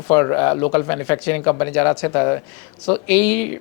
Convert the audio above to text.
For local manufacturing company যারা আছে তারা। সো এই